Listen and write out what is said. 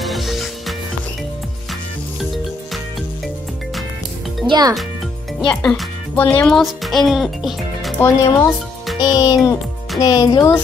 Ya, ponemos en luz.